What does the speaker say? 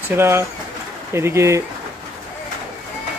না। এদিকে।